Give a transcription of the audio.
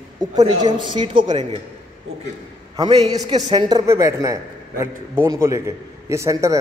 ऊपर नीचे हम सीट को करेंगे। ओके। हमें इसके सेंटर पे बैठना है, बोन को लेके, ये सेंटर है।